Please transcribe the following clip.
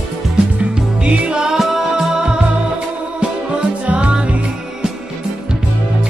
Di laut mencari.